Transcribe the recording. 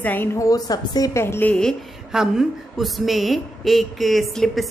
Design हो, सबसे पहले हम उसमें एक स्लिप।